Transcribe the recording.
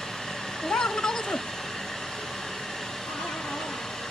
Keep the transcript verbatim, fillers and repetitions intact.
Enjoy, habis mata ini.